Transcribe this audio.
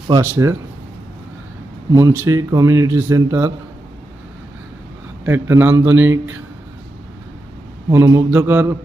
পাশে Munshi community centre, একটা নান্দনিক মনোমুগ্ধকর।